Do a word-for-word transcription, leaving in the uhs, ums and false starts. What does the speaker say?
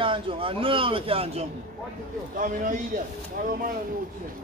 Can't jump. I know we can't jump. Because I'm no idiot. I don't man no.